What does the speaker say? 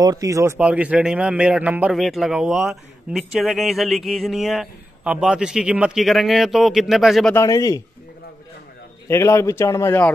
और 30 horse power की श्रेणी में मेरठ नंबर, वेट लगा हुआ, नीचे से कहीं से लीकेज नहीं है। अब बात इसकी कीमत की करेंगे तो कितने पैसे बताने जी? 1,95,000।